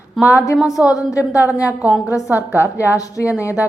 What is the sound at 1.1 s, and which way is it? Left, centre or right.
A woman's voice, left.